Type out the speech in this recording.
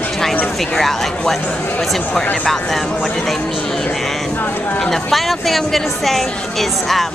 Trying to figure out like what's important about them, what do they mean, and the final thing I'm gonna say is.